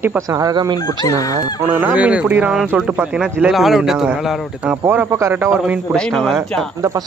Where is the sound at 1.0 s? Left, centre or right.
Left.